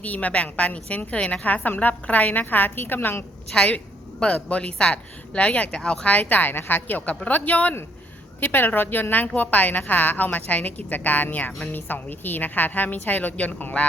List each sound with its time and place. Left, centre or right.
0.0 s a woman's voice: left
3.5 s a woman's voice: centre